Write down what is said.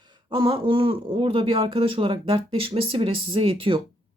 Ama onun orada bir arkadaş olarak dertleşmesi bile size yetiyor.